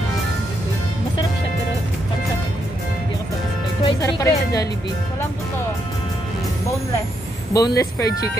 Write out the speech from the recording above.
Masarap siya pero para sa akin hindi ako satisfied. Masarap pa rin sa Jollibee. Walang buto. Boneless. Boneless fried chicken.